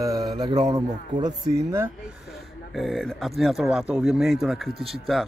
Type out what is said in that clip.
L'agronomo Corazzin ne ha trovato ovviamente una criticità.